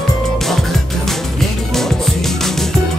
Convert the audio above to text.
Бакытым менин сүйгүм.